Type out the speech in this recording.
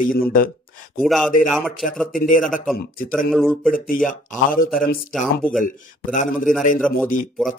ചെയ്യുന്നുണ്ട്. കൂടാതെ രാമക്ഷേത്രത്തിന്റേതടക്കം ചിത്രങ്ങൾ ഉൾപ്പെടുത്തിയ 6 തരം സ്റ്റാമ്പുകൾ പ്രധാനമന്ത്രി നരേന്ദ്രമോദി പുറത്തിറക്കി.